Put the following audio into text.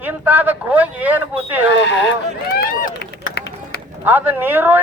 ಇಂತಾದಕ್ಕೆ ಹೋಗಿ ಏನ್ ಬುದ್ಧಿ ಹೇಳೋದು? ಅದು ನೀರು.